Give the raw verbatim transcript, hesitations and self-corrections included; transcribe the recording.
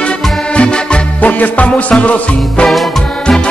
Porque está muy sabrosito.